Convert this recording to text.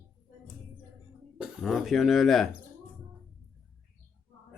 Ne yapıyorsun öyle?